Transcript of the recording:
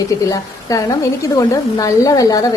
കേട്ടിട്ടില്ല. കാരണം എനിക്കിതുകൊണ്ട് നല്ലതല്ലാതെ.